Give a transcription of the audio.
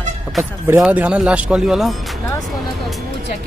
अब बढ़िया वाला दिखाना, लास्ट क्वालिटी वाला। लास्ट वाला तो वो जैकेट।